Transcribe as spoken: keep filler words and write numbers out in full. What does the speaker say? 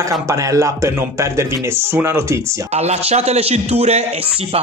Campanella per non perdervi nessuna notizia. Allacciate le cinture e si parte!